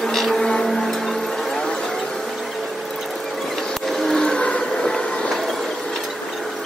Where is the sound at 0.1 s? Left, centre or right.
Centre.